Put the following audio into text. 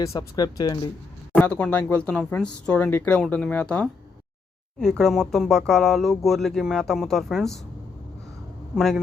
Subscribe చేయండి. మేత కొనడానికి వెళ్తున్నాం ఫ్రెండ్స్. చూడండి, ఇక్కడే ఉంటుంది మేత. ఇక్కడ మొత్తం బకాలాలు, గొర్రెలకి మేత అమ్ముతారు ఫ్రెండ్స్. మనకి.